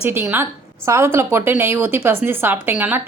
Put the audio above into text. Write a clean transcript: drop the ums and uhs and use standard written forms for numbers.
வச்சிட்டிங்கன்னா சாதத்தில் போட்டு நெய் ஊற்றி பிசைஞ்சு சாப்பிட்டிங்கன்னா.